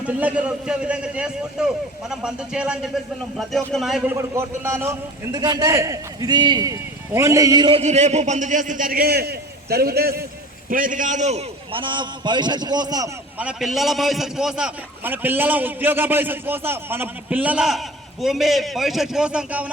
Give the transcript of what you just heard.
పిల్లలకి వచ్చే విధంగా చేసుకుంటూ మనం బంద్ చేయాలని చెప్పేసి మనం ప్రతి ఒక్క నాయకులు కూడా కోరుతున్నాను. ఎందుకంటే ఇది ఓన్లీ ఈ రోజు రేపు బంద్ చేస్తే జరిగితే పోయేది కాదు. మన భవిష్యత్తు కోసం, మన పిల్లల భవిష్యత్తు కోసం, మన పిల్లల ఉద్యోగ భవిష్యత్తు కోసం, మన పిల్లల భూమి భవిష్యత్తు కోసం కావున.